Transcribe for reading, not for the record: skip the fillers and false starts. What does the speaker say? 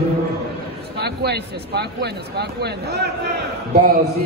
Успокойся, спокойно, спокойно. Балл.